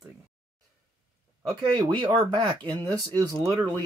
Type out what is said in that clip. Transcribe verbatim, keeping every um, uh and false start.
Okay, we are back, and this is literally